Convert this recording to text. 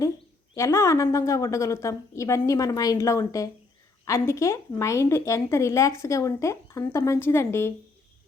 ఎలా ఆనందంగా ఉండగలుగుతాం ఇవన్నీ మన మైండ్లో ఉంటే? అందుకే మైండ్ ఎంత రిలాక్స్గా ఉంటే అంత మంచిదండి.